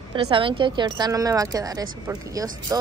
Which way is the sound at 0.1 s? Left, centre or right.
Centre.